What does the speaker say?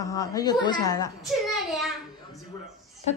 好，他又躲起来了。去那里啊！他。